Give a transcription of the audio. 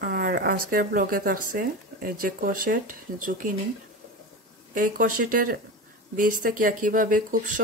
আর আজকের ব্লগে থাকছে এই যে কষেট জুকিনি। এই কষেটের বীজ থেকে কিভাবে খুব